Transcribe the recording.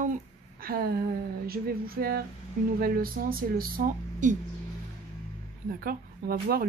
Je vais vous faire une nouvelle leçon, c'est le son I. D'accord? On va voir.